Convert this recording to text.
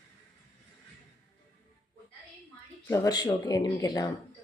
Flower ಶೋಗೆ ನಿಮಗೆಲ್ಲ.